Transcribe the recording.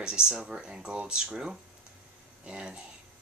There's a silver and gold screw, and